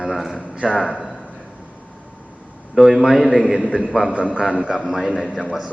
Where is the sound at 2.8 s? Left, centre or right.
Centre.